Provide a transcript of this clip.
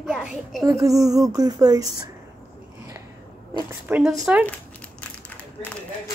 Yeah. Look at his ugly face. Next, Brendan's turn.